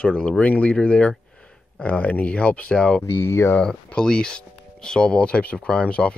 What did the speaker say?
Sort of the ringleader there, and he helps out the police solve all types of crimes.